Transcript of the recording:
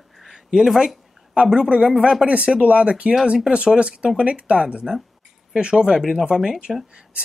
E ele vai abrir o programa e vai aparecer do lado aqui as impressoras que estão conectadas, né? Fechou, vai abrir novamente, né?